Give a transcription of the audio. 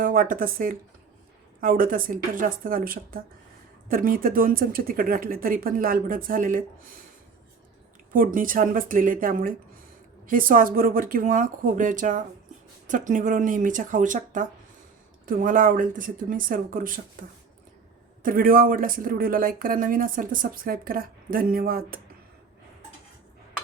वाटत असेल, आवडत असेल तर जास्त घालू शकता. तर मी इथं 2 चमचे तिखट घातले, तरी पण लाल भडक झालेले आहेत. फोडणी छान बसलेली आहे, त्यामुळे हे सॉसबरोबर किंवा खोबऱ्याच्या चटणीबरोबर नेहमीच्या खाऊ शकता. तुम्हाला आवडेल तसे तुम्ही सर्व करू शकता. तर व्हिडिओ आवडला असेल तर व्हिडिओला लाईक करा, नवीन असेल तर सबस्क्राईब करा. धन्यवाद.